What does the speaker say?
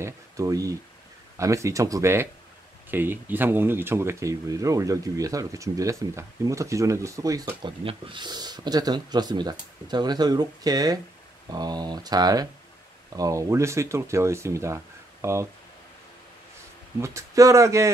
또 이 아맥스 2900K, 2306 2900KV를 올리기 위해서 이렇게 준비를 했습니다. 이 모터 기존에도 쓰고 있었거든요. 어쨌든 그렇습니다. 자, 그래서 이렇게 잘 올릴 수 있도록 되어 있습니다. 뭐 특별하게